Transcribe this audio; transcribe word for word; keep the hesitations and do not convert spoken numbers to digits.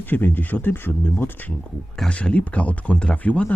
dziewięćdziesiątym siódmym odcinku. Kasia Lipka, odkąd trafiła na